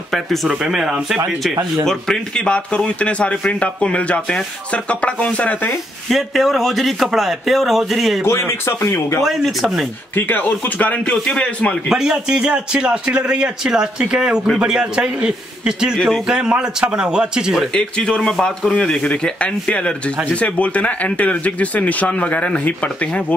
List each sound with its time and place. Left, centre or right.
0.1 s speech: centre
0.5 s a man's voice: centre
1.9 s speech: centre
6.0 s speech: centre
8.3 s speech: left
9.2 s speech: centre
10.1 s speech: left
11.2 s speech: left
11.9 s a man's voice: centre
18.3 s speech: centre; by 23.2 s left